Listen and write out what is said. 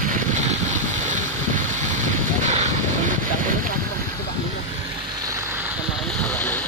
Kemarin.